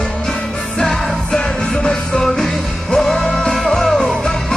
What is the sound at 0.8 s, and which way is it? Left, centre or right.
Music, centre.